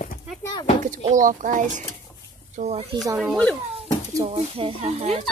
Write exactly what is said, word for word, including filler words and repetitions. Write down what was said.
Look, it's Olaf, guys. It's Olaf. He's on Olaf. It's Olaf.